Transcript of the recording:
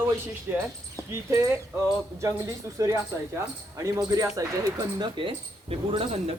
वैशिष्ट्य आहे की इथे जंगली सुसरी असायच्या आणि मगरी असायच्या. हे खंदक आहे, हे पूर्ण खंदक.